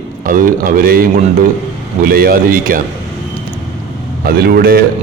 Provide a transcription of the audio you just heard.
അത് അവരെയും കൊണ്ട് ഉലയാതിരിക്കാൻ, അതിലൂടെ.